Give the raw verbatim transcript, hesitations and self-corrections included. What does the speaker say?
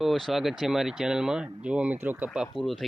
તો સ્વાગત છે મારી ચેનલમાં. જુઓ મિત્રો, કપા પૂરો થઈ.